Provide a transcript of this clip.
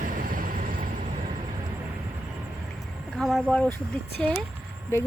আমার বর ওষুধ দিচ্ছে। বেগুন।